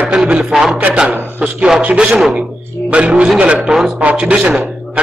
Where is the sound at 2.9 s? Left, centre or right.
Right.